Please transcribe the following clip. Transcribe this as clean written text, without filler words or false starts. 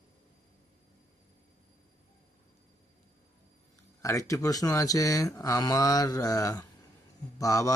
আরেকটি প্রশ্ন আছে, আমার বাবা।